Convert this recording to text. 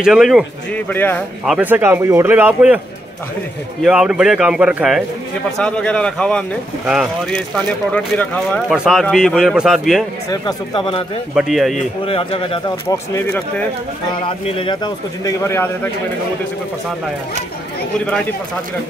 चल रही हूँ जी, बढ़िया है। आप ऐसे काम ये होटल में आपको ये आपने बढ़िया काम कर रखा है। ये प्रसाद वगैरह रखा हुआ हमने। हाँ। और ये स्थानीय प्रोडक्ट भी रखा हुआ है। प्रसाद भी, भोजन प्रसाद भी है। सेब का सुक्ता बनाते हैं, बढ़िया। ये पूरे हर जगह जाता है और बॉक्स में भी रखते हैं और आदमी ले जाता है, उसको जिंदगी भर याद रहता है कि मैंने गंगोत्री से कोई प्रसाद लाया है। तो पूरी वैरायटी प्रसाद की रखते हैं।